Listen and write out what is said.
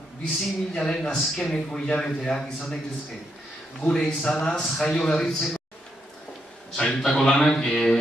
Biziminaren azkeneko hilabeteak izan daitezke. Gure izanaz jaio berritzeko. Saritutako lanak.